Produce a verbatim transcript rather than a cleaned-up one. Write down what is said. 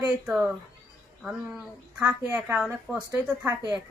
এই তো থাকে একা, অনেক কষ্টই তো থাকে একা।